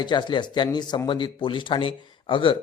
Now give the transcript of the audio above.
असल्यास त्यांनी संबंधित पोलीस ठाणे अगर.